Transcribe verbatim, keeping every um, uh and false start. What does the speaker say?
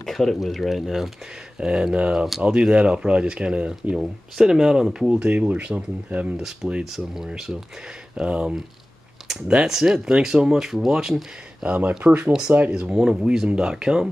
Cut it with right now. And uh, I'll do that. I'll probably just kind of, you know, set him out on the pool table or something, have him displayed somewhere. So um, that's it. Thanks so much for watching. Uh, my personal site is one of weezum dot com.